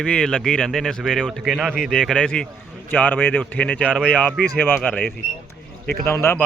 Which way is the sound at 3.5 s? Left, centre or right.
Left.